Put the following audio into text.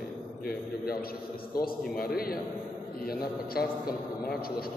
Ёй аб'яўляўся Хрыстос і Марыя, і яна па часткам тлумачыла, што.